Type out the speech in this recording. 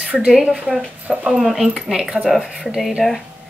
Verdelen of allemaal in één keer? Nee, ik ga het wel even verdelen.